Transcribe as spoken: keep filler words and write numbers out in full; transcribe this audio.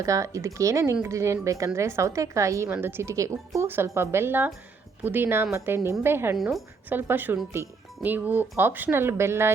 ಇದಕ್ಕೆ ಏನೇನು ಇಂಗ್ರೀಡಿಯೆಂಟ್ ಬೇಕಂದರೆ ಸೌತೆಕಾಯಿ, ಒಂದು ಚಿಟಿಕೆ ಉಪ್ಪು, ಸ್ವಲ್ಪ ಬೆಲ್ಲ, ಪುದೀನ ಮತ್ತು ನಿಂಬೆಹಣ್ಣು, ಸ್ವಲ್ಪ ಶುಂಠಿ. ನೀವು ಆಪ್ಷನಲ್ ಬೆಲ್ಲ.